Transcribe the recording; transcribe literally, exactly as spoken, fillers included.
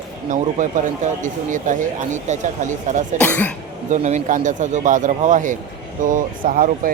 नऊ रुपयेपर्यंत दिसून येत आहे आणि त्याच्या खाली सरासरी जो नवीन कांद्याचा जो बाजारभाव आहे तो सहा रुपये.